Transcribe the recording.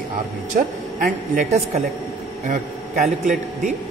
armature, and let us calculate the